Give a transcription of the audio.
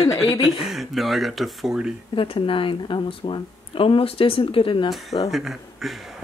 80? No, I got to 40. I got to 9. I almost won. Almost isn't good enough, though.